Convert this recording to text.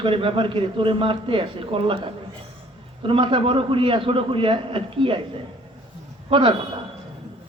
করে ব্যাপার করে তোরে মারতে আছে কল্লা কাটে, তোর মাথা বড় করিয়া ছোট করিয়া আর কি আছে, কথার কথা।